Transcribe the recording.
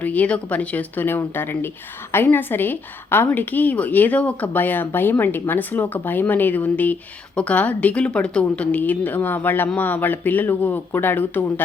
ఏదో ఒక పని చేస్తూనే ఉంటారండి. అయినా సరే ఆవిడకి ఏదో ఒక భయం అండి. మనసులో ఒక భయం అనేది ఉంది. ఒక దిగులు పడుతూ ఉంటుంది. వాళ్ళ అమ్మ, వాళ్ళ పిల్లలు కూడా అడుగుతూ ఉంటారు.